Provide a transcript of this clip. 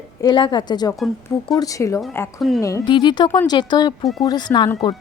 এলাকাতে যখন পুকুর ছিল, এখন নেই। দিদি তখন যেত পুকুরে স্নান করতে।